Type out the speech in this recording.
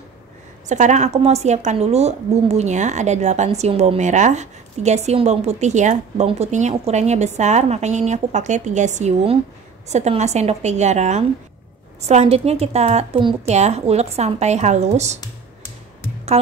Sekarang aku mau siapkan dulu bumbunya. Ada 8 siung bawang merah, 3 siung bawang putih ya. Bawang putihnya ukurannya besar, makanya ini aku pakai 3 siung, setengah sendok teh garam. Selanjutnya kita tumbuk ya, ulek sampai halus.